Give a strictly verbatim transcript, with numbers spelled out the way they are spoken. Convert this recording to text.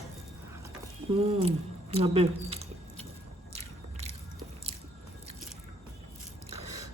Hmm, lebih.